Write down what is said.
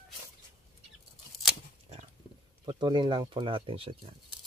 Putulin lang po natin siya dyan.